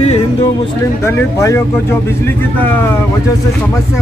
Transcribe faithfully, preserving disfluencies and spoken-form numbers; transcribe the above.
हिंदू, मुस्लिम, दलित भाइयों को जो बिजली की वजह से समस्या।